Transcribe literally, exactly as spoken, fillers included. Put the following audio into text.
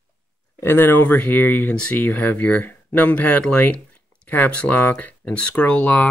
And then over here you can see you have your numpad light, caps lock, and scroll lock.